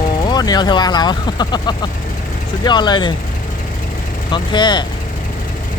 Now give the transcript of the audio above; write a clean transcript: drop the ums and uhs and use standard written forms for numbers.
เหนียวเทวาเรา สุดยอดเลยนี่ ของแค่